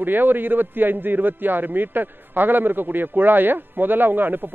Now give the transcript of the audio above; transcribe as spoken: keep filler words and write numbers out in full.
ஒரு இருபத்தி அஞ்சு இருபத்தி ஆறு மீட்டர் அகலம் இருக்கக்கூடிய குழாயை முதல்ல அவங்க அனுப்ப.